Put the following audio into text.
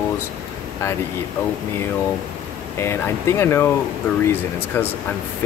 I had to eat oatmeal, and I think I know the reason. It's because I'm